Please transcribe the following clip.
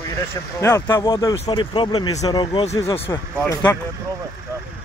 I rešen problem. Ne, ali ta voda je u stvari problem i za Rogoze i za sve. Pa je tako? Je problem, da.